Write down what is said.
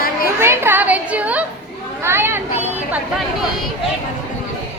నువ్వేంట్రా veg? Hi aunty, Padma aunty.